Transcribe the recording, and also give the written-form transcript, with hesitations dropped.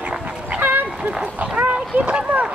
All right, keep them up.